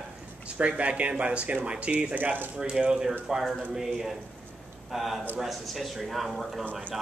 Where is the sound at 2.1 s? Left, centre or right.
Right.